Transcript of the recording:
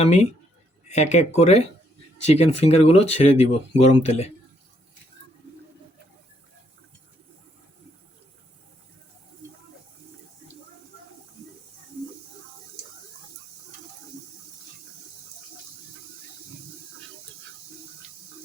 আমি এক এক করে চিকেন ফিঙ্গারগুলো ছেড়ে দিব গরম তেলে।